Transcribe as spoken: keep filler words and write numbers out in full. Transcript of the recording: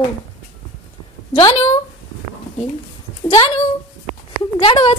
जानु जानु जाडो।